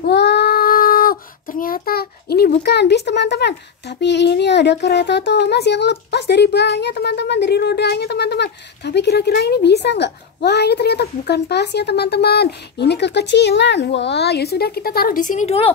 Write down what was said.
Wow, ternyata ini bukan bis teman-teman, tapi ini ada kereta Thomas yang lepas dari bannya teman-teman, dari rodanya teman-teman. Tapi kira-kira ini bisa nggak? Wah, ini ternyata bukan pasnya teman-teman, ini kekecilan. Wah, ya sudah kita taruh di sini dulu.